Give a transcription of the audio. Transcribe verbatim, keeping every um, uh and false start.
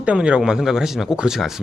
때문이라고만 생각을 하시지만 꼭 그렇지가 않습니다.